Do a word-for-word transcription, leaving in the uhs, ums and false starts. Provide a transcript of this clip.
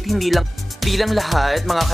Hindi lang, hindi lang lahat mga.